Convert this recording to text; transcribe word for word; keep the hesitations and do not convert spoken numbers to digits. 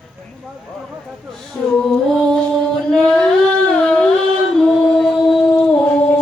Sunamu.